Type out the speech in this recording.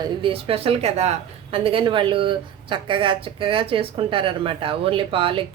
ఇది స్పెషల్ కదా, అందుకని వాళ్ళు చక్కగా చక్కగా చేసుకుంటారనమాట. ఓన్లీ పాలు.